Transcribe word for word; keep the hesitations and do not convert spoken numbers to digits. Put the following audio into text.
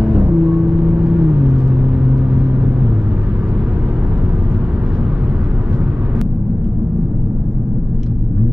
(no speech)